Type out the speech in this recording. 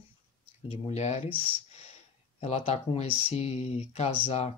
De mulheres. Ela tá com esse casaco.